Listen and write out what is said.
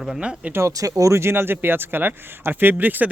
পারবেন না। এটা হচ্ছে অরিজিনাল যে পেঁয়াজ কালার, আর ফেব্রিক্সটা।